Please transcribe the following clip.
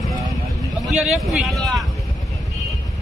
1121.